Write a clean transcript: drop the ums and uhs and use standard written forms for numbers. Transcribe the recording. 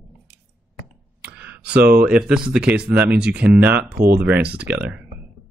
So if this is the case, then that means you cannot pull the variances together.